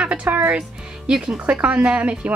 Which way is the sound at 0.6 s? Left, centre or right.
Centre.